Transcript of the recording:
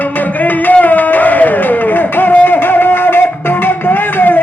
முருகையா. ஹரோ ஹரா வெட்டு வந்து.